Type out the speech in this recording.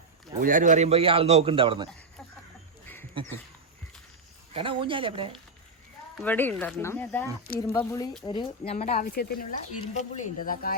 ഊഞ്ഞാല് പറയുമ്പോ ആൾ നോക്കുന്നുണ്ട് അവിടുന്ന്. കാരണം ഊഞ്ഞാല് എവിടെ? ഇവിടെ ഉണ്ടെണ്ണം. പിന്നെ ഇതാ ഇരുമ്പമ്പുളി, ഒരു നമ്മുടെ ആവശ്യത്തിനുള്ള ഇരുമ്പമ്പുളി ഉണ്ട്. ഇതാ.